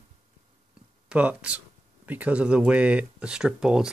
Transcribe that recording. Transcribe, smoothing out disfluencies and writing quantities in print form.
But because of the way the stripboards